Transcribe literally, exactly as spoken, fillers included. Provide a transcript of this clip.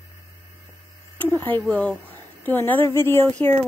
I will do another video here.